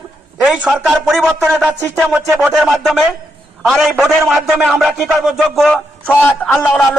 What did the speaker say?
এই সরকার পরিবর্তনের একটা সিস্টেম হচ্ছে ভোটের মাধ্যমে। আর এই ভোটের মাধ্যমে আমরা কি করবো, যোগ্য সৎ আল্লাহ।